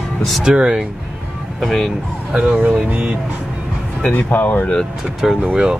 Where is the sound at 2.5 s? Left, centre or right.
Right.